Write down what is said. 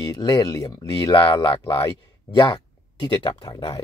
เล่ห์เหลี่ยมลีลาหลากหลาย ยากที่จะจับทางได้